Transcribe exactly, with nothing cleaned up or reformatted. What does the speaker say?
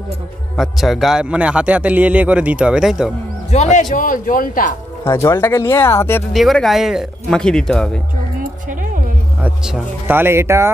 আচ্ছা, গায়ে মানে হাতে হাতে লিয়ে লিয়ে করে দিতে হবে, তাই তো? জলে জল জলটা, হ্যাঁ, জলটাকে নিয়ে হাতে হাতে দিয়ে করে গায়ে মাখিয়ে দিতে হবে। চোখ মুখ ছেড়ে। আচ্ছা, তাহলে এটা।